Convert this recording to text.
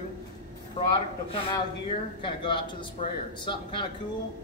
Product will come out here, kind of go out to the sprayer. It's something kind of cool.